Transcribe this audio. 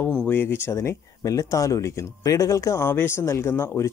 ഉപയോഗിച്ച് അതിനെ മെല്ലെ താലോലിക്കുന്നു. ക്രീഡകൾക്ക് ആവേശം നൽകുന്ന ഒരു